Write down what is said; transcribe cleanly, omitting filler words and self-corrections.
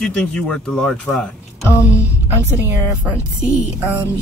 You think you worth the large fry? I'm sitting here in front seat.